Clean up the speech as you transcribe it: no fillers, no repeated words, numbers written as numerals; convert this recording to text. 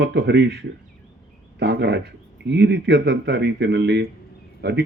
ಮತ್ತು ಹರೀಶ್, ನಾಗರಾಜ್ ಈ ರೀತಿಯಾದಂಥ ರೀತಿಯಲ್ಲಿ.